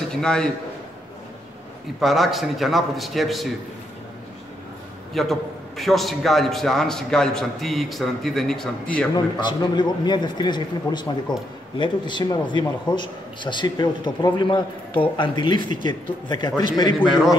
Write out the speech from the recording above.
Ξεκινάει η παράξενη και ανάποδη σκέψη για το ποιος συγκάλυψε, αν συγκάλυψαν, τι ήξεραν, τι δεν ήξεραν, τι έχουν πάθει. Συγγνώμη λίγο, μία διευκρίνηση γιατί είναι πολύ σημαντικό. Λέτε ότι σήμερα ο Δήμαρχος σας είπε ότι το πρόβλημα το αντιλήφθηκε το 13 περίπου Ιουλίου.